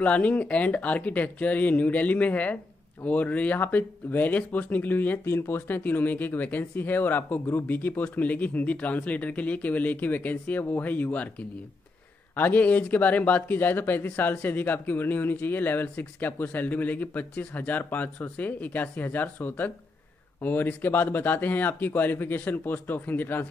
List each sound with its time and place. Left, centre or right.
0.0 s speech: left
5.2 s speech: left
5.7 s speech: left
12.4 s speech: left